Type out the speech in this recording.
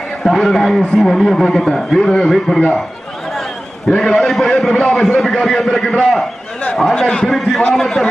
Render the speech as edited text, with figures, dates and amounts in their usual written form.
Tata ace வெளியே போய்க்கிட்டேன். வீரர்கள் wait பண்ணுங்க. எங்கள் அழைப்பை ஏற்று விழாவை சிறப்பிக்க வருகின்றிருக்கின்றார் அண்ணன் திருச்சி மாவட்ட.